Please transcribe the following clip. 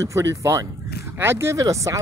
Pretty fun. I give it a solid.